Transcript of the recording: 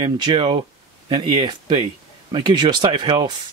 MGL, and EFB. It gives you a state of health.